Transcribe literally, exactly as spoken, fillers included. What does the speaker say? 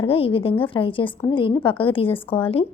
ఈ విధంగా ఫ్రై చేసుకుని దీన్ని పక్కకు తీసేసుకోవాలి.